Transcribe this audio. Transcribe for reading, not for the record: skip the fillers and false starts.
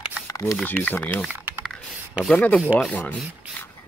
We'll just use something else. I've got another white one.